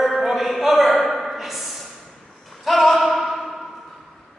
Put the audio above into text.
Roby, over. Yes. Tunnel.